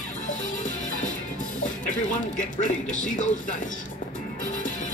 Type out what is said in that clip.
Everyone get ready to see those dice.